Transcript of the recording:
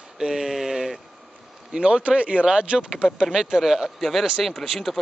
Inoltre il raggio che per permettere di avere sempre il 100%